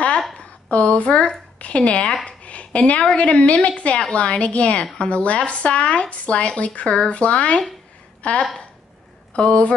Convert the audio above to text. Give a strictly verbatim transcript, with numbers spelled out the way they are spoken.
Up, over, connect. And now we're gonna mimic that line again on the left side, slightly curved line, up, over.